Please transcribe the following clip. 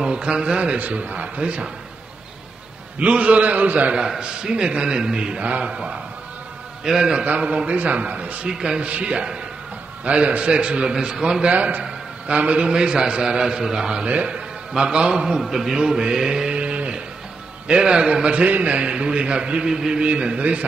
ကိုခံစားတယ်ဆိုတာတိရစ္ဆာန်လူဆိုတဲ့ဥစ္စာကစီးနဲ့ကမ်းနဲ့နေတာကွာ။အဲဒါကြောင့်ကာမဂုဏ်ကိစ္စမှာလည်းစည်းကမ်းရှိရတယ်။ဒါကြောင့် sexual misconduct ကာမတုမိစ္ဆာစာရဆိုတာဟာလည်းမကောင်းမှုတစ်မျိုးပဲ။အဲ့ဒါကိုမထိန်နိုင်လူတွေကဖြည်းဖြည်းဖြည်းဖြည်းနဲ့တိရစ္ဆာန်